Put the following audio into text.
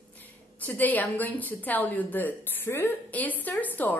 Today I'm going to tell you the true Easter story.